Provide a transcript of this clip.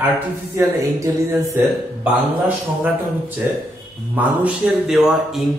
Artificial ইন্টেলিজেন্সের বাংলা সংজ্ঞাটা হচ্ছে মানুষের দেওয়া।